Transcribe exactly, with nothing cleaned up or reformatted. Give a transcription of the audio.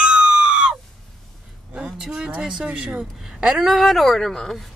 I'm too antisocial. I don't know how to order, Mom.